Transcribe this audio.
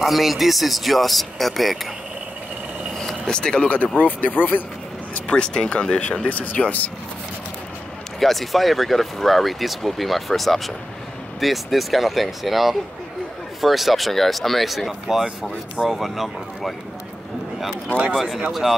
I mean, this is just epic. Let's take a look at the roof. The roof is pristine condition. This is just, guys, if I ever got a Ferrari, this will be my first option. This kind of things, you know? First option, guys. Amazing. Apply for a Prova number plate. And Prova in Italian.